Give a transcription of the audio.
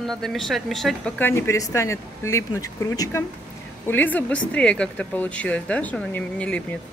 Надо мешать, мешать, пока не перестанет липнуть к ручкам. У Лизы быстрее как-то получилось, да, что она не липнет?